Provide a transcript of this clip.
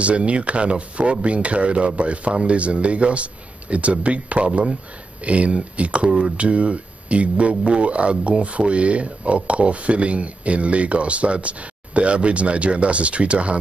Is a new kind of fraud being carried out by families in Lagos. It's a big problem in Ikorodu, Igbogbo, Agunfoye, Oko Filling in Lagos. That's the average Nigerian. That's his Twitter handle.